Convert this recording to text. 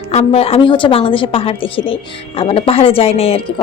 আমি হচ্ছে বাংলাদেশে পাহাড় দেখি নাই, মানে পাহাড়ে যাই নাই আর কি।